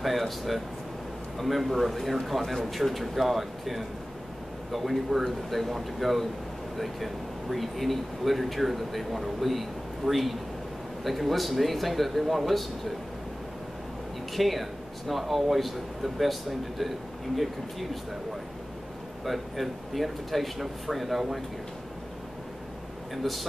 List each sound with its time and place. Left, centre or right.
0.0 s speech: centre
14.3 s speech: centre
19.2 s speech: centre
23.1 s speech: centre